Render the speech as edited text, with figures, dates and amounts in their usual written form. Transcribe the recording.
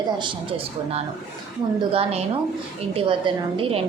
దర్శనం చేసుకున్నాను. ముందుగా నేను ఇంటి వద్ద నుండి 2.